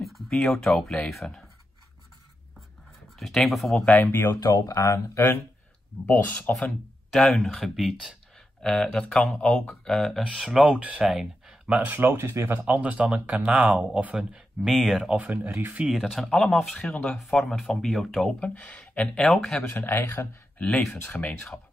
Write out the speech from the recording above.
Biotoopleven. Dus denk bijvoorbeeld bij een biotoop aan een bos of een duingebied. Dat kan ook een sloot zijn. Maar een sloot is weer wat anders dan een kanaal of een meer of een rivier. Dat zijn allemaal verschillende vormen van biotopen. En elk hebben zijn eigen levensgemeenschap.